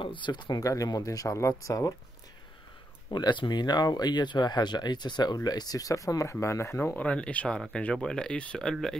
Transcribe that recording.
صيفطكم كاع les modèles ان شاء الله، التصاور والاثمنه وايتها حاجة، اي تساؤل ولا استفسار فمرحبا، نحن رهن الإشارة، كنجاوبوا على اي سؤال ولا اي.